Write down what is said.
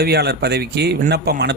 உதவியாளர் பதவிக்கு விண்ணப்பம் அனுப்ப.